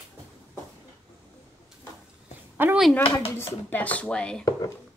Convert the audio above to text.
I don't really know how to do this the best way.